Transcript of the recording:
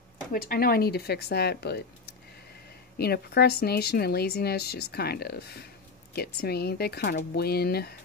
Which I know I need to fix that, but, you know, procrastination and laziness just kind of get to me. They kind of win.